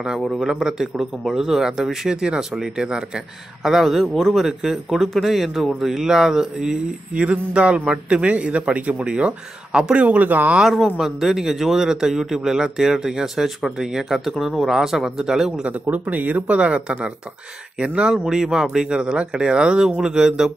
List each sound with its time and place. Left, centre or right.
0.3 s a man's voice: centre
3.6 s speech: centre; by 10.5 s right
11.1 s a man's voice: centre
15.6 s speech: right; by 20.5 s centre